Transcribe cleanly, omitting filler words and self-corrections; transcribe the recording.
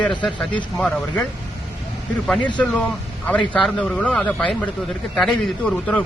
நீதியரசர் சதீஷ்குமார் அவர்கள் திரு பன்னீர்செல்வம் அவரை சார்ந்தவர்களும் அதை பயன்படுத்துவதற்கு தடை விதித்து ஒரு உத்தரவு.